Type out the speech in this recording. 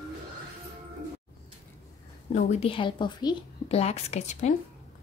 Now with the help of a black sketch pen,